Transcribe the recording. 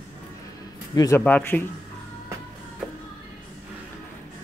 Use a battery.